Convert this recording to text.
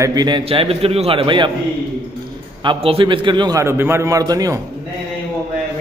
चाय पी रहे हैं। चाय बिस्किट क्यों खा रहे हो भाई आप? आप कॉफ़ी बिस्किट क्यों खा रहे हो? बीमार बीमार तो नहीं हो? नहीं, वो मैं।